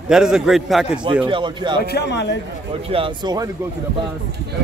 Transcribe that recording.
That is a great package deal. So when you go to the bus,